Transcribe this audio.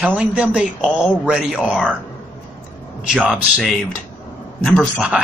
Telling them they already are. Job saved. Number 5.